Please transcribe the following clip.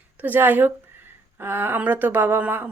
তো যাই হোক, আমরা তো বাবা মা।